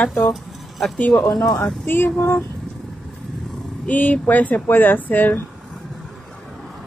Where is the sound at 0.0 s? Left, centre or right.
Left.